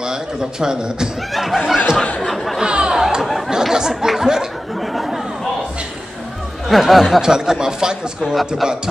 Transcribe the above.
Line, because I'm trying to. Y'all got some good credit. I'm trying to get my FICO score up to about